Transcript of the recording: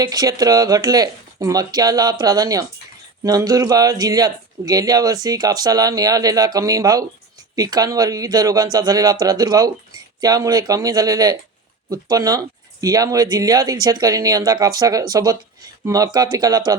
क्षेत्र घटले, मक्याला प्राधान्य. नंदुरबार जिल्ह्यात गेल्या वर्षी कापसाला मिळालेला कमी भाव, पिकांवर विविध रोगांचा झालेला प्रादुर्भाव, त्यामुळे कमी झालेले उत्पन्न यामुळे जिल्ह्यातील शेतकऱ्यांनी यंदा कापसासोबत मका पिकाला.